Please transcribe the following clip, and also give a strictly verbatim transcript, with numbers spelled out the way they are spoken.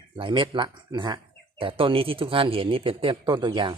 หลายเม็ดละนะฮะแต่ต้นนี้ที่ทุกท่านเห็นนี่เป็นต้นตัวอย่าง